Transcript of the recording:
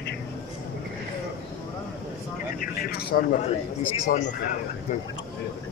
Քսանն է, 20 է։